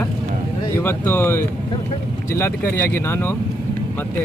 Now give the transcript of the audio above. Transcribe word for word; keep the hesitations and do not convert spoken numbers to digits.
ಇವತ್ತು ಜಿಲ್ಲಾಧಿಕಾರಿಯಾಗಿ ನಾನು ಮತ್ತು.